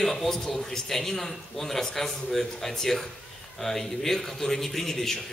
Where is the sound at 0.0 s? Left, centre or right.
Centre.